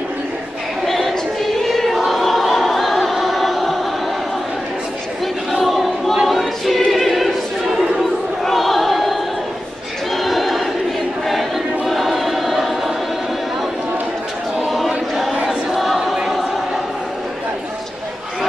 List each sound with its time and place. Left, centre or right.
0.8 s a sound: centre
1.6 s choir: centre
5.5 s choir: centre
7.7 s a sound: centre
11.2 s choir: centre
15.8 s choir: centre